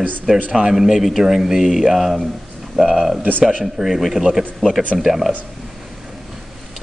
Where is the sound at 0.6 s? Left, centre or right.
Centre.